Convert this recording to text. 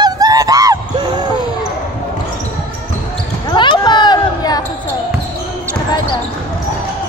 Help hem! Ja, goed zo. Ga naar buiten.